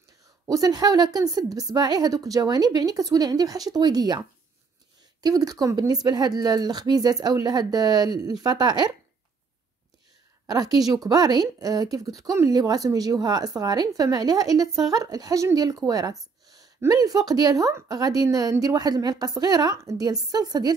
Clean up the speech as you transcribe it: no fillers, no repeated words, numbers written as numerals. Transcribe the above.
وتنحاول هكا نسد بصباعي هذوك الجوانب، يعني كتولي عندي بحال شي طويقيه. كيف قلت لكم بالنسبة لهاد الخبيزات او لهاد الفطائر راه كيجيو كبارين، كيف قلت لكم اللي بغاتهم يجيوها صغارين فما عليها الا تصغر الحجم ديال الكويرات. من الفوق ديالهم غادي ندير واحد المعلقة صغيرة ديال الصلصه ديال.